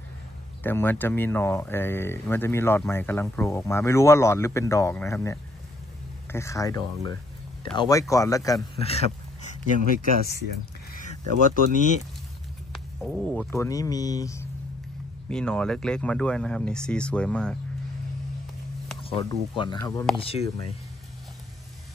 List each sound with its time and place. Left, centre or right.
0.7 s speech: centre; by 9.6 s left
11.1 s speech: left
12.7 s speech: centre
19.0 s speech: centre